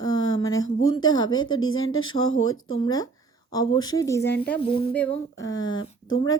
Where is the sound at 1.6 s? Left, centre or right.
Left.